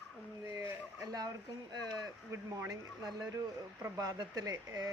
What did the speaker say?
എല്ലാവർക്കും good morning. നല്ലൊരു പ്രഭാതത്തിൽ.